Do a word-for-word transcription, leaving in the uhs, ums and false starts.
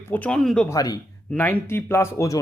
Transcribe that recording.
প্রচণ্ড ভারী, ninety plus ওজন।